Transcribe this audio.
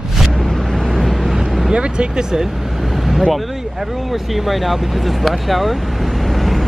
You ever take this in? Like literally everyone we're seeing right now because it's rush hour.